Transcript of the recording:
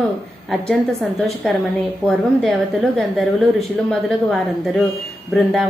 అత్యంత సంతోషకరమని పూర్వం దేవతలు, గంధర్వులు, ఋషులు మొదలగు వారందరూ బృందావనం.